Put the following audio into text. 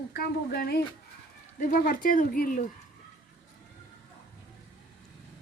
തൂക്കാൻ പോവുകയാണ്. ഇതിപ്പോൾ കുറച്ചേ തൂക്കിയുള്ളൂ.